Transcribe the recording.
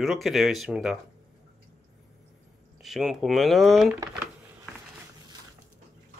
이렇게 되어 있습니다. 지금 보면은.